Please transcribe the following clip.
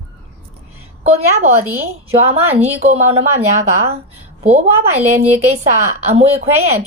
ကိုမြဘော်သည်ရွာမညီကိုမောင်နှမများကဘိုးဘွားပိုင်လယ်မြေကိစ္စအမွေခွဲရန်။